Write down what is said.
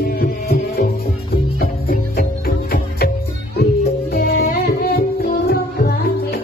Biyen durung rame.